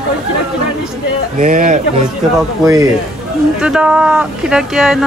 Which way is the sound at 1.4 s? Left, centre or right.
Right.